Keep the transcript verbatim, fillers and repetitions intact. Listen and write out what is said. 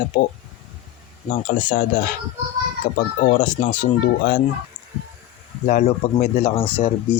Na po ng kalsada kapag oras ng sunduan, lalo pag may dala kang service.